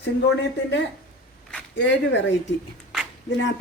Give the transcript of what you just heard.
സിങ്കോണിയത്തിൻ്റെ 7 variety. ഇതിനകത്ത്.